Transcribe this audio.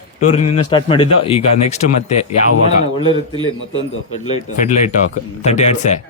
Tour ನಿನ್ನ start ಮಾಡಿದ್ದು. ಈಗ ನೆಕ್ಸ್ಟ್ ಮತ್ತೆ ಯಾವಾಗ? ಒಳ್ಳೆ ರೀತಿಲಿ ಮತ್ತೊಂದು ಹೆಡ್ಲೈಟ್. ಹೆಡ್ಲೈಟ್ 30 ಯಾರ್ಡ್ಸೆ.